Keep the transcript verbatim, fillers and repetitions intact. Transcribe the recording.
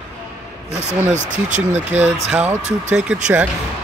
This one is teaching the kids how to take a check.